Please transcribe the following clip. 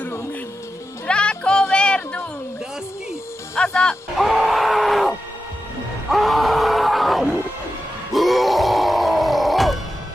Draco Verdung! De az ki? Az a...